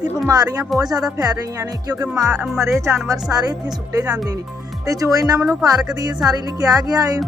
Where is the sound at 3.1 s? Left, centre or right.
Centre.